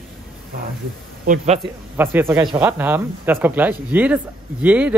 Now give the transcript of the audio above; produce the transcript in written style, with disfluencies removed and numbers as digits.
Wahnsinn. Und was wir jetzt noch gar nicht verraten haben, das kommt gleich. Jede